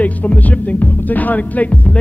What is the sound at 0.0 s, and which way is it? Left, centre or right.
Speech, left.